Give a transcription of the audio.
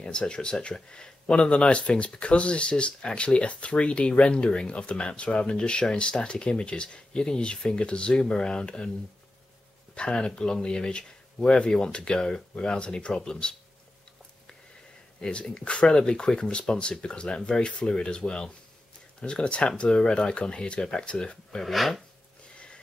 Etc, etc. One of the nice things, because this is actually a 3D rendering of the maps rather than just showing static images, you can use your finger to zoom around and pan along the image wherever you want to go without any problems. It's incredibly quick and responsive because of that, and very fluid as well. I'm just going to tap the red icon here to go back to where we are.